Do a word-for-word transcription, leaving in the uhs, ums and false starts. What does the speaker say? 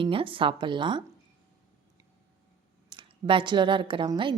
நீங்கள் சாப்பிட்லாம். பேச்சுலராக இருக்கிறவங்க.